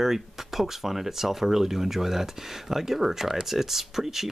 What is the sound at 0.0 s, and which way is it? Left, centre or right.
Speech, centre.